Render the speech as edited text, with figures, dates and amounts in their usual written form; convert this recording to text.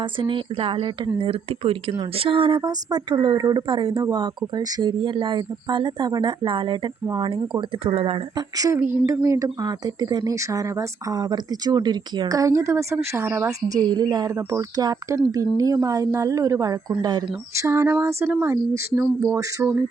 ഷാനവാസിനെ ലാലേട്ടൻ നിർത്തിപ്പൊരിക്കുന്നുണ്ട്. ഷാനവാസ് മറ്റുള്ളവരോട് പറയുന്ന വാക്കുകൾ ശരിയല്ല എന്ന് പലതവണ ലാലേട്ടൻ വാണിംഗ് കൊടുത്തിട്ടുള്ളതാണ്. പക്ഷേ വീണ്ടും വീണ്ടും ആ തെറ്റ് തന്നെ ഷാനവാസ് ആവർത്തിച്ചു കൊണ്ടിരിക്കുകയാണ്. കഴിഞ്ഞ ദിവസം ഷാനവാസ് ജയിലിലായിരുന്നപ്പോൾ ക്യാപ്റ്റൻ ബിന്നിയുമായി നല്ലൊരു വഴക്കുണ്ടായിരുന്നു. ഷാനവാസിനും അനീഷിനും വാഷ്റൂമിൽ.